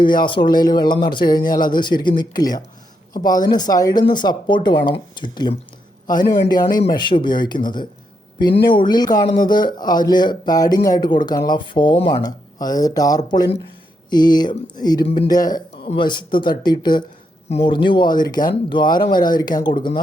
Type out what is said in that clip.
വ്യാസമുള്ളതിൽ വെള്ളം നിറച്ച് കഴിഞ്ഞാൽ അത് ശരിക്കും നിൽക്കില്ല. അപ്പോൾ അതിന് സൈഡിൽ നിന്ന് സപ്പോർട്ട് വേണം ചുറ്റിലും. അതിനു വേണ്ടിയാണ് ഈ മെഷ് ഉപയോഗിക്കുന്നത്. പിന്നെ ഉള്ളിൽ കാണുന്നത് അതിൽ പാഡിംഗ് ആയിട്ട് കൊടുക്കാനുള്ള ഫോമാണ്. അതായത് ടാർപോളിൻ ഈ ഇരുമ്പിന്റെ വശത്ത് തട്ടിയിട്ട് മുറിഞ്ഞു പോകാതിരിക്കാൻ, ദ്വാരം വരാതിരിക്കാൻ കൊടുക്കുന്ന.